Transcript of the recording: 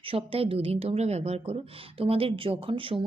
সপ্তাহে দুদিন তোমরা ব্যবহার করো। তোমাদের যখন সময়।